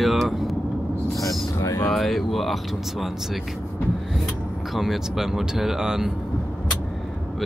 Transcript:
2:28 Uhr. Kommen jetzt beim Hotel an.